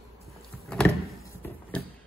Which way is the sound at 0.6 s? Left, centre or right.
Centre.